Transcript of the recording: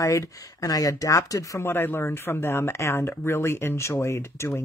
And I adapted from what I learned from them and really enjoyed doing.